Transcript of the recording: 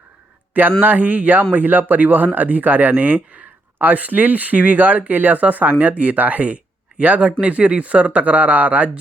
त्यांनाही या महिला परिवहन अधिकाऱ्याने अश्लील शिवीगाळ केल्याचा सांगण्यात येत आहे. या घटनेची रीतसर तक्रार राज्य.